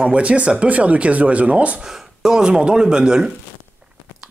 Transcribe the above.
Un boîtier, ça peut faire de caisse de résonance. Heureusement, dans le bundle,